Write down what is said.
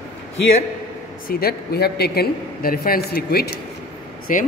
Here see that we have taken the reference liquid same.